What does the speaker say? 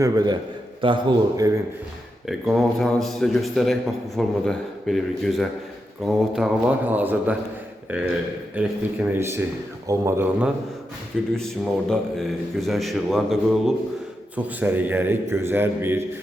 Növbədə daxil olub evin qonaq otağını sizə göstərək. Bax bu formada belə bir gözəl qonaq otağı var. Hal-hazırda elektrik enerjisi olmadığından gördüyünüz kimi orada gözəl işıqlar da qoyulub. Çox səliqəli, gözəl bir.